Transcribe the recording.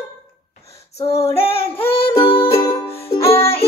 それでも愛。